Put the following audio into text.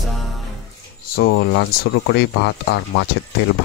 So lunch শুরু করি, ভাত আর মাছের তেল।